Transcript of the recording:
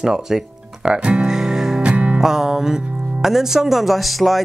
Not, see? Alright. And then sometimes I slide.